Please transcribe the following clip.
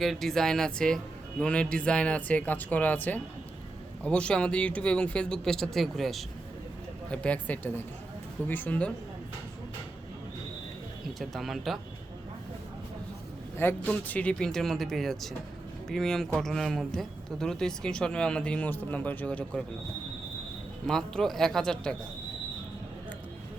Design আছে, লোনের design আছে, কাজ করা আছে। অবশ্যই আমাদের ইউটিউব এবং ফেসবুক পেজটা থেকে ঘুরে আসে। আর ব্যাক সাইডটা দেখেন, খুবই সুন্দর। নিচের দামানটা একদম 3D প্রিন্টের মধ্যে পেয়ে যাচ্ছে, প্রিমিয়াম কটনের মধ্যে। তো দ্রুত স্ক্রিনশট নিয়ে আমাদের ইমো হোয়াটসঅ্যাপ নাম্বারে যোগাযোগ করে ফেলুন। মাত্র 1000 টাকা।